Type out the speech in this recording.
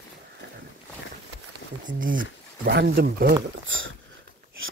These random birds. Just